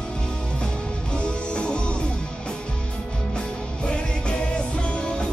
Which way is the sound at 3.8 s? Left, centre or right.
Left.